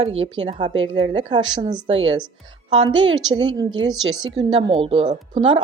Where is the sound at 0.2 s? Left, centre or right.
Centre.